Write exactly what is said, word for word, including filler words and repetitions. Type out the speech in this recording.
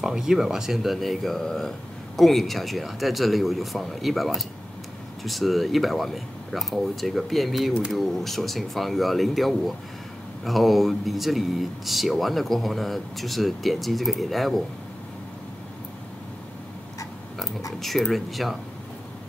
放一百巴仙的那个供应下去啊，在这里我就放了一百巴仙，就是一百万枚。然后这个 B N B 我就索性放个零点五。然后你这里写完了过后呢，就是点击这个 Enable，然后我们确认一下。